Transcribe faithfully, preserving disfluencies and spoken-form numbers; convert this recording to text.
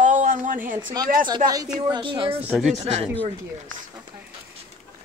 All on one hand. So you asked about fewer gears. This is fewer gears.